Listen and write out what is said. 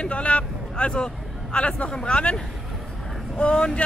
Dollar, also alles noch im Rahmen. Und